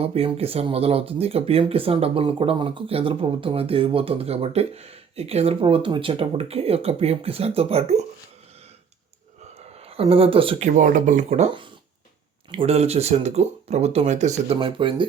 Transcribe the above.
PM Kisan మొదలవుతుంది. ఇక PM Kisan డబ్బులను కూడా మనకు కేంద్ర ప్రభుత్వం అయితే ఇవ్వబోతుంది. కాబట్టి ఈ కేంద్ర ప్రభుత్వం ఇచ్చేటప్పటికి ఈ యొక్క పిఎం కిసాన్తో పాటు అన్నదాత సుఖీభవ డబ్బులను కూడా విడుదల చేసేందుకు ప్రభుత్వం అయితే సిద్ధమైపోయింది.